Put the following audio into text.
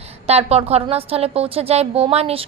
তারপর ঘটনাস্থলে পৌঁছে যায় বোমা।